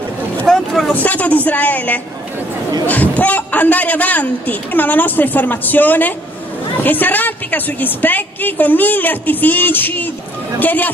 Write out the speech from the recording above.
Contro lo Stato di Israele può andare avanti, ma la nostra informazione che si arrampica sugli specchi con mille artifici che in realtà.